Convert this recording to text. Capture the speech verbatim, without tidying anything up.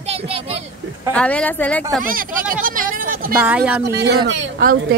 A ver la selecta, pues. Vaya, mire, a usted.